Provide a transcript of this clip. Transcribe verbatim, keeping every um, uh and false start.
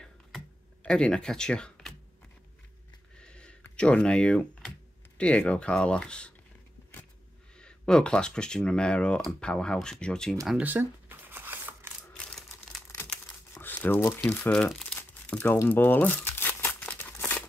Eddie Nketiah, Jordan Ayew, Diego Carlos, World Class Christian Romero, and Powerhouse Joachim Andersen. Still looking for a golden baller.